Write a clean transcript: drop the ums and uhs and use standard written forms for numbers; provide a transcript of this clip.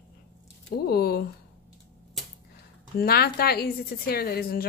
Ooh, not that easy to tear, ladies and